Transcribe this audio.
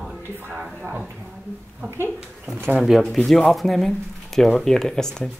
Und die Fragen beantworten. Okay? Dann können wir Video aufnehmen für Ihre erste.